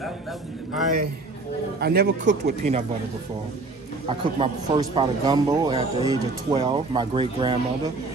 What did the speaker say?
I never cooked with peanut butter before. I cooked my first pot of gumbo at the age of 12, my great-grandmother.